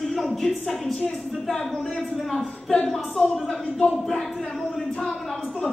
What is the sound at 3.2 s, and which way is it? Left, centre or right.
Speech, left.